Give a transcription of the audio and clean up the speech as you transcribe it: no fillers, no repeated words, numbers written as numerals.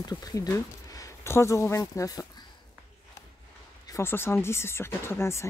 Au prix de 3,29 €. Ils font 70 sur 85.